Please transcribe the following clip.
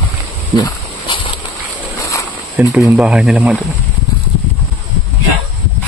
Yan. Yan po yung bahay nila mga idol.